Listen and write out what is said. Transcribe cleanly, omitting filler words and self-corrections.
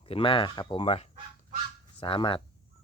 ขึ้นมาครับผมว่า สามารถ